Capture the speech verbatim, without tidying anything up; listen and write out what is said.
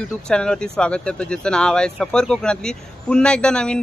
YouTube चॅनलवरती स्वागत करतो, ज्याचं नाव आहे सफर कोकणातली. पुन्हा एकदा नवीन.